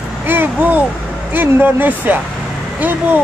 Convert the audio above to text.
Ibu Indonesia, Ibu.